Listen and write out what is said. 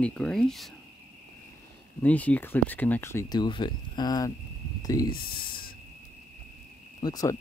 Degrees. And these eucalypts can actually deal with it. These looks like